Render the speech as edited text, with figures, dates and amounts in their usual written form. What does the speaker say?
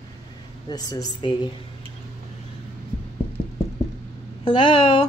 This is the... Hello?